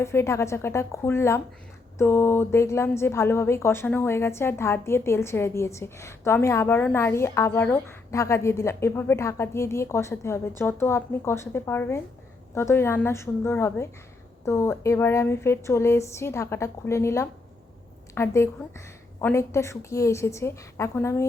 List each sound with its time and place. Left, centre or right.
0.0 s a woman's voice: centre